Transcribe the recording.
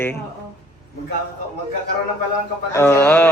Oo. Magkakaroon na pala ng kapatid. Oo.